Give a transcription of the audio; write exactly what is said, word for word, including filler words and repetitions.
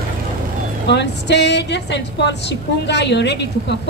On stage, Saint Paul Shikunga, you're ready to perform.